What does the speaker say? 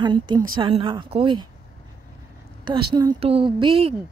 Hunting sana ako eh. Taas ng tubig.